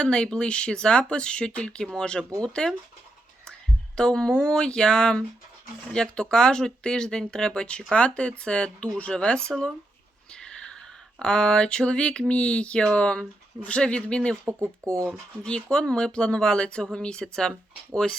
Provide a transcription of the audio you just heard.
Найближчий запис, що тільки може бути. Тому я, як то кажуть, тиждень треба чекати, це дуже весело. Чоловік мій вже відмінив покупку вікон. Ми планували цього місяця ось.